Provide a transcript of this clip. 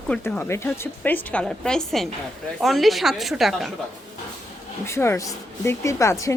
করতে হবে। এটা হচ্ছে paste colour, price same, only 700 টাকা। শর্টস দেখতেই পাচ্ছেন।